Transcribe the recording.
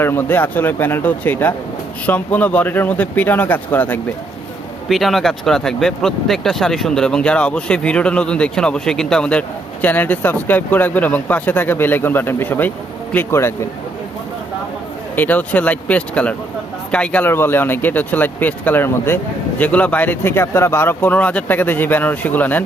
মধ্যে আঁচলের প্যানেলটা হচ্ছে এটা, সম্পূর্ণ বডিটার মধ্যে পিটানো কাজ করা থাকবে, পিটানো কাজ করা থাকবে। প্রত্যেকটা শাড়ি সুন্দর। এবং যারা অবশ্যই ভিডিওটা নতুন দেখছেন অবশ্যই কিন্তু আমাদের চ্যানেলটি সাবস্ক্রাইব করে রাখবেন এবং পাশে থাকা বেল আইকন বাটনটি সবাই ক্লিক করে রাখবেন। এটা হচ্ছে light paste colour, sky colour বলে অনেকে, এটা হচ্ছে লাইট পেস্ট কালারের মধ্যে, যেগুলো বাইরে থেকে আপনারা 12-15 হাজার টাকাতে যে বেনারসিগুলো নেন।